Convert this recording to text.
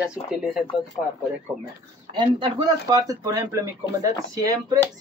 Ya se utiliza entonces para poder comer. En algunas partes, por ejemplo, en mi comunidad siempre.